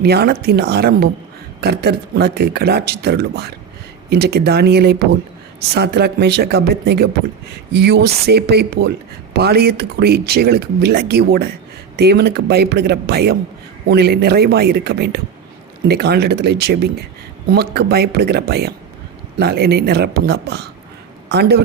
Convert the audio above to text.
ஞானத்தின் ஆரம்பம் கர்த்தர் உனக்கு கடாட்சி தருளுவார். இன்றைக்கு தானியேலை போல், சாத்ராக் மேஷாக் அபேத்நேகோ போல், யோசேப்பை போல் பாளையத்துக்குரிய இச்சைகளுக்கு விலகி ஓட தேவனுக்கு பயப்படுகிற பயம் உன்னிலே நிறைவாக இருக்க வேண்டும். இன்றைக்கு ஆண்டவரிடத்தில் ஜெபிங்க. உமக்கு பயப்படுகிற பயம் நான் என்னை நிரப்புங்கப்பா. ஆண்டவர்.